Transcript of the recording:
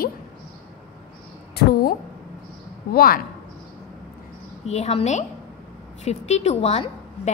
2 1। ये हमने 50 to 1।